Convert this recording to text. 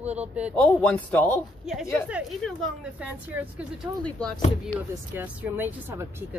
A little bit. Oh, one stall? Yeah, it's just that even along the fence here, it's because it totally blocks the view of this guest room. They just have a peek.